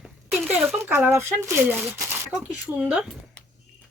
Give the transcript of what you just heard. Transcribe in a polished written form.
কিন্তু এরকম colour option পেয়ে যাবে। দেখো কি সুন্দর।